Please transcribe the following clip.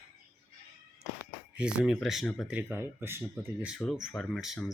ही जुनी प्रश्नपत्रिका आहे. प्रश्नपत्रिके स्वरूप, फॉर्मॅट समजा.